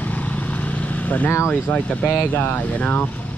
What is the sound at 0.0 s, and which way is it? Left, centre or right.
Vehicle, left.